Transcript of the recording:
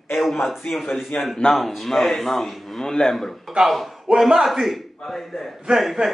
É o Maxinho Feliciano. Não, não lembro. Calma. Ué, Mati! Fala a ideia. Vem, vem.